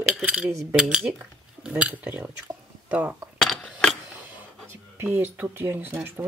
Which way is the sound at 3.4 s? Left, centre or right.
Centre.